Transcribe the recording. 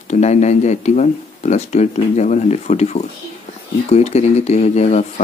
तो 9 9 जा 81 प्लस 12 12 जा 144। इनको ऐड करेंगे तो यह हो जाएगा।